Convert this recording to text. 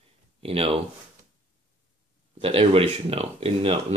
You know, that everybody should know. No.